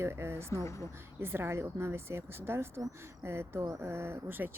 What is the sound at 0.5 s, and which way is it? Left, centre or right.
Speech, left.